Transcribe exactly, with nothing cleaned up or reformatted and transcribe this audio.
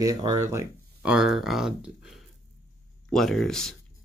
Are like are uh, letters.